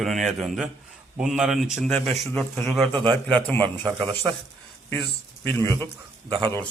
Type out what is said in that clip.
Görünüye döndü. Bunların içinde 504 Peugeot'larda da platin varmış arkadaşlar. Biz bilmiyorduk. Daha doğrusu.